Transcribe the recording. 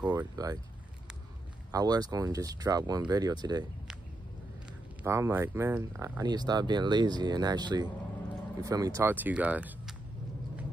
Like, I was going to just drop one video today. But I'm like, man, I need to stop being lazy and actually, you feel me, talk to you guys.